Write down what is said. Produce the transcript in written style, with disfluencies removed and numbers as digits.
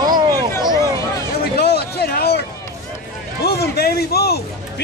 There we go. That's it, Howard. Move him, baby, move.